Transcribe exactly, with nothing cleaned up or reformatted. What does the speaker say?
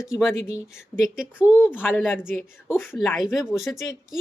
কিমা দিদি দেখতে খুব ভালো লাগছে। উফ, লাইভে বসেছে কি।